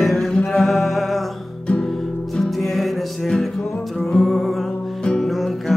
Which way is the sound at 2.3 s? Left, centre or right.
Centre.